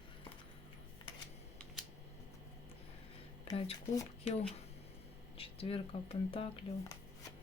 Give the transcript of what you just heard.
П'ять кубків, четвірка пентаклів.